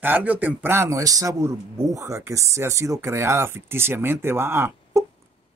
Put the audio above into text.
Tarde o temprano, esa burbuja que se ha sido creada ficticiamente va a